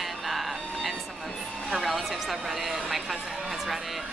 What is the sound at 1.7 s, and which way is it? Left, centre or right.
A woman's voice, centre.